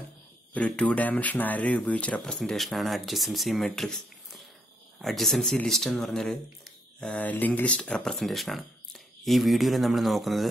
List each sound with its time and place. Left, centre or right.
0.6 s speech: centre
2.3 s speech: centre
7.0 s speech: centre